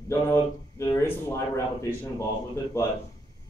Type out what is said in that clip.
Don't know if there is some library application involved with it, but